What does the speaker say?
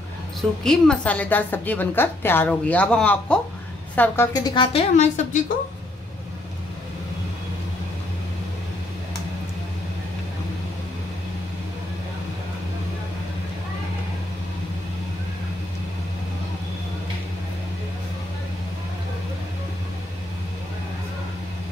सूखी मसालेदार सब्जी बनकर तैयार होगी। अब हम आपको सर्व करके दिखाते हैं हमारी सब्जी को।